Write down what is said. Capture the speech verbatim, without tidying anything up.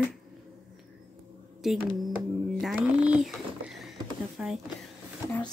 Dignai. If I now.